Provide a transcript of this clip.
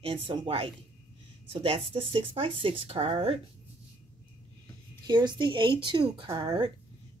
and some white. So that's the 6x6 card. Here's the A2 card.